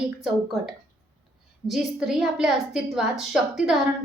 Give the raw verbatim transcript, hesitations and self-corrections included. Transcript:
एक चौकट. जी स्त्री आपल्या अस्तित्वात शक्ती धारण.